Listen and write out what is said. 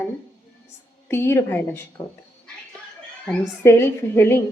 स्थिर व्हायला शिकवते आणि सेल्फ हिलिंग.